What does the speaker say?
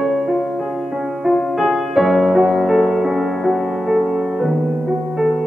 (no speech)